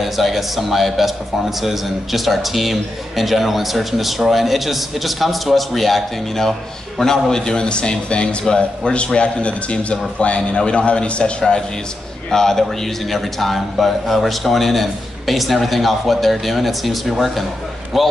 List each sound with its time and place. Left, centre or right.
0.0 s a man's voice: centre; by 11.4 s left
12.3 s speech: centre